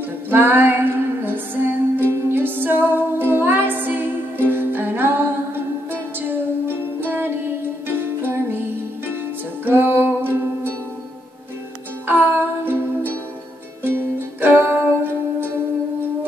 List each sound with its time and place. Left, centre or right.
0.3 s music: right
12.1 s music: right